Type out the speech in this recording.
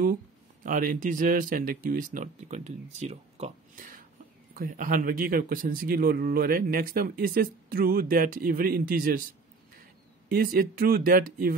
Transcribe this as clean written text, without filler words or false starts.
Are integers and the q is not equal to 0 ko. ꯑꯩꯈꯣꯏ ꯑꯍꯥꯟꯕꯒꯤ question ꯁꯤꯒꯤ ꯂꯣꯏꯔꯦ. Next, is it true that every integers, is it true that